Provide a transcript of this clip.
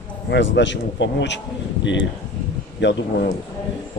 Моя задача ему помочь, и я думаю,